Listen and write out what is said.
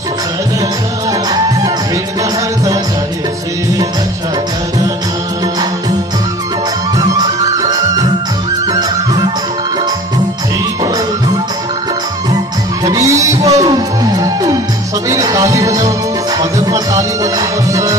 सबैले ताली बजाउनुहोस्, भजनमा ताली बज्नुपर्छ।